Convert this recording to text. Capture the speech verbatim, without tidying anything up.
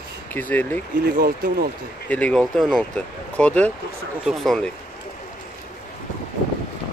Ikki yuz ellik ellik olti o'n olti. Ellik olti o'n olti. Kodi to'qsonlik.